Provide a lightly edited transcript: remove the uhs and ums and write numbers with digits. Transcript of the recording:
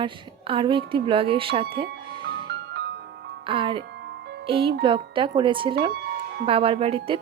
আরও একটি ব্লগের সাথে। আর এই ব্লগটা করেছিলাম বাবার বাড়িতে।